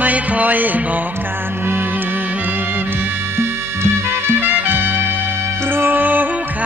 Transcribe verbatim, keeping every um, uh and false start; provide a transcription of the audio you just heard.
ไม่ค่อยบอกกัน รู้